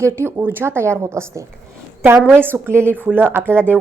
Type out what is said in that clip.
Negative ऊर्जा तयार होत असते. त्यामुळे सुकलेली फुलं आपल्याला देव.